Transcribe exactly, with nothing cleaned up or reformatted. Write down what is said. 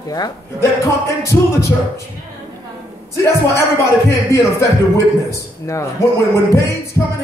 Yeah. That come into the church. See, that's why everybody can't be an effective witness. No. When, when, when babes come in